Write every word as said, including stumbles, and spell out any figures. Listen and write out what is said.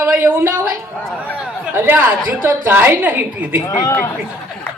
હોય એવું ના હોય. અલ્યા, હજુ તો ચાય નહીં પીધી.